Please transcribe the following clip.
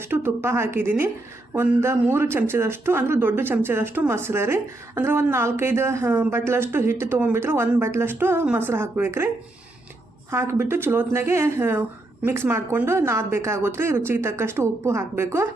ತುಪ್ಪ ಹಾಕಿದ್ದೀನಿ. ಒಂದು 3 ಚಮಚದಷ್ಟು, ಅಂದ್ರೆ ದೊಡ್ಡ ಚಮಚದಷ್ಟು ಮೊಸರು ರೀ. ಅಂದ್ರೆ ಒಂದು 4-5 ಬಟ್ಲಷ್ಟು ಹಿಟ್ಟು ತೊಗೊಂಡ್ಬಿಟ್ರೆ ಒಂದು ಬಟ್ಲಷ್ಟು ಮೊಸರು ಹಾಕ್ಬೇಕು ರೀ. ಹಾಕಿಬಿಟ್ಟು ಚಲೋತ್ನಾಗೆ ಮಿಕ್ಸ್ ಮಾಡಿಕೊಂಡು ನಾದಬೇಕಾಗುತ್ತೆ ರೀ. ರುಚಿಗೆ ತಕ್ಕಷ್ಟು ಉಪ್ಪು ಹಾಕಬೇಕು.